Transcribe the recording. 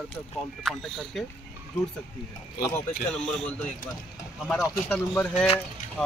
Contact करके जुड़ सकती है। आप ऑफिस का नंबर बोल दो एक बार। हमारा ऑफिस का नंबर है।